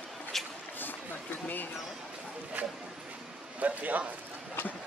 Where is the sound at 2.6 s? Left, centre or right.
Right.